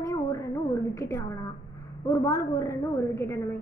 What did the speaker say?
ஒரு ரன்னு ஒரு விக்கெட்டு, அவ்வளோதான். ஒரு பாலுக்கு ஒரு ரன்னு ஒரு விக்கெட் அந்த மாதிரி.